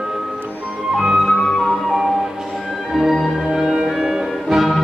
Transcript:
(no speech)